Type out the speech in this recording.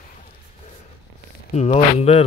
Мыналардың бәрі.